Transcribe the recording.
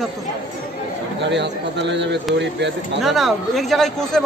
সরকারি হাসপাতালে যাবে দড়ি বেঁধে? না না, এক জায়গায় কোষে।